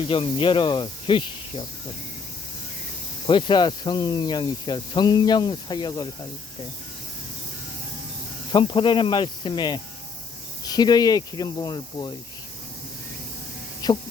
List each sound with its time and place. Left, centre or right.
0.1 s snake: left
3.2 s speech: centre
8.5 s snake: centre
10.7 s speech: centre
13.8 s speech: centre